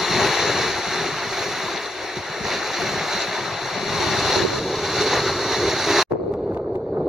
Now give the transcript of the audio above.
(no speech)